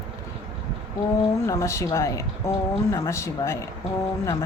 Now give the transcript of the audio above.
ஓம் நம சிவாய, ஓம் நம சிவாய, ஓம் நம.